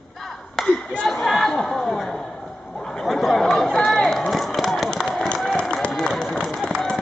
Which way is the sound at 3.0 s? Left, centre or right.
Centre.